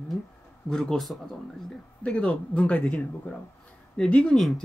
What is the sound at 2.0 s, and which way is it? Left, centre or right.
Speech, centre.